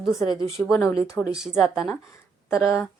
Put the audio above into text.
दुसऱ्या दिवशी बनवली थोडीशी जाताना. तर.